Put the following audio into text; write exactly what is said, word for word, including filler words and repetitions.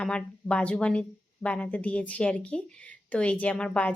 আমার বাজু বানিয়ে বানাতে দিয়েছি আর কি। তো এই যে আমার বাজু।